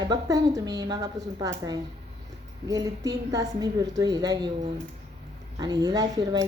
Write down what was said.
बघताय ना तुम्ही, मगापासून पाहताय. गेली 3 तास मी फिरतो हिला घेऊन आणि हिला फिरवायचं.